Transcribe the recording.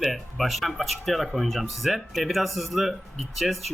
Başlayayım, açıklayarak oynayacağım size. Biraz hızlı gideceğiz.